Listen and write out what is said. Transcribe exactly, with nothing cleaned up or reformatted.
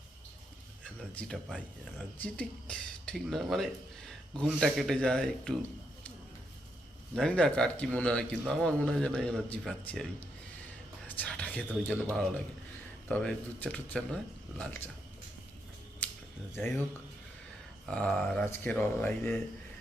এনার্জিটা পাই। এনার্জেটিক ঠিক না, মানে ঘুমটা কেটে যায় একটু। জানি না কার কি মনে হয়, কিন্তু আমার মনে হয় যেন এনার্জি পাচ্ছি আমি। চাটা খেতে ওই জন্য ভালো লাগে। তবে দুধ চা টুধ চা নয়, লাল চা। যাই হোক, আর আজকের অনলাইনে।